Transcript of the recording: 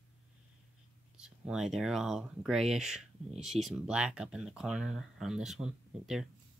That's why they're all grayish. You see some black up in the corner on this one right there.